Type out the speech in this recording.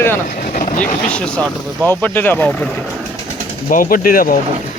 द्या ना. 2160 रुपये. भावपट्टी द्या, भावपट्टी, भावपट्टी द्या, भावपट्टी.